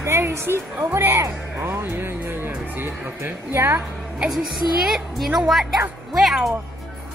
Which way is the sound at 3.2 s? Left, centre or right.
Right.